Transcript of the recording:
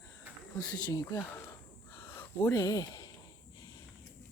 보수 중이고요. 올해.